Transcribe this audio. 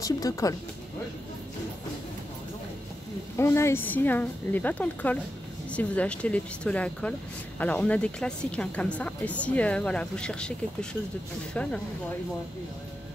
Tube de colle. On a ici, hein, les bâtons de colle, si vous achetez les pistolets à colle. Alors on a des classiques, hein, comme ça. Et si voilà, vous cherchez quelque chose de plus fun.